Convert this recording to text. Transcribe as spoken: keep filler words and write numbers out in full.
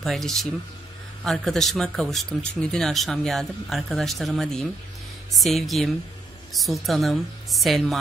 Paylaşayım. Arkadaşıma kavuştum çünkü dün akşam geldim. Arkadaşlarıma diyeyim. Sevgim, Sultanım, Selma.